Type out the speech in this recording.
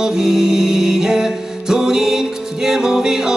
Winie, tu nikt nie mówi o.